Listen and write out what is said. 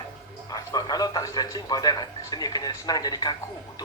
Ha, sebab kalau tak stretching, badan sendi akan senang jadi kaku untuk.